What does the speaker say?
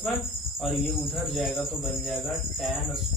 1, और ये उधर जाएगा तो बन जाएगा tan।